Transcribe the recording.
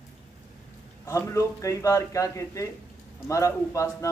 हम लोग कई बार क्या कहते, हमारा उपासना।